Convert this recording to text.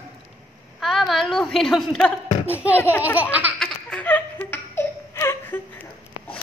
Ah, malu minum dot.